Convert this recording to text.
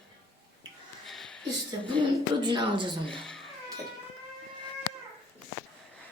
İşte bunun öcünü alacağız ondan. Gelin.